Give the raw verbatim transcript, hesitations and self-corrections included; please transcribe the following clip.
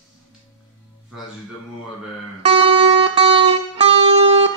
Frasi d'amore.